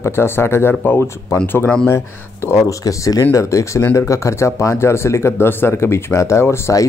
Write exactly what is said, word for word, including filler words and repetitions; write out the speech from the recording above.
पचास साठ हज़ार पाउच पाँच सौ ग्राम में, तो और उसके सिलेंडर, तो एक सिलेंडर का खर्चा पाँच हज़ार से लेकर दस हज़ार के बीच में आता है। और साइज़।